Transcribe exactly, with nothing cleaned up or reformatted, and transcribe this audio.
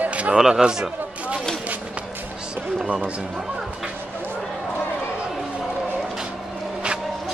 لا ولا غزة. استغفر الله العظيم.